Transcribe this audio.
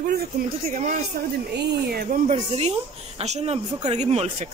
قولوا في الكومنتات يا جماعة استخدم إيه بامبرز ليهم، عشان أنا بفكر أجيب مولفكس.